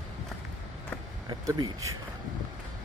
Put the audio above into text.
At the beach.